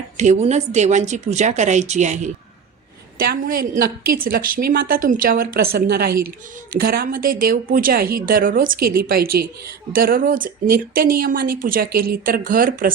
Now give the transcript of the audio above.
ठेवूनच देवांची पूजा करायची आहे. त्यामुळे नक्कीच लक्ष्मी माता तुमच्यावर प्रसन्न राहील. घरामध्ये देवपूजा ही दररोज केली पाहिजे. दररोज नित्यनियमाने पूजा केली तर घर.